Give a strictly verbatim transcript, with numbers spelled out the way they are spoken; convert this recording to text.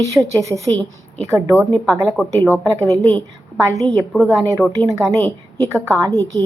క్రిష్ వచ్చేసేసి ఇక డోర్ని పగలకొట్టి లోపలికి వెళ్ళి మళ్ళీ ఎప్పుడుగానే రొటీన్గానే ఇక కాళీకి.